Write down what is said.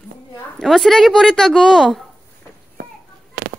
엄마 쓰레기 버렸다고.